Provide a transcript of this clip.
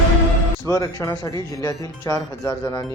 स्वरक्षणासाठी जिल्ह्यातील 4000 जणांनी.